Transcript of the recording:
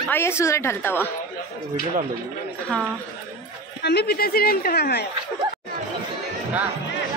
और ये सूरज ढलता हुआ। हाँ। हमें पिताश्री कहाँ है?